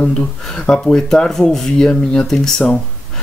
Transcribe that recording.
A poetar volvia minha atenção.